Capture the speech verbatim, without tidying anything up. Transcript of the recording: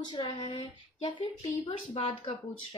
पूछ रहा है या फिर टी वर्ष बाद का पूछ रहा है।